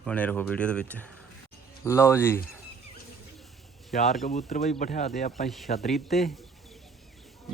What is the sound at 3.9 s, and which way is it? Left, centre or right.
Speech, left.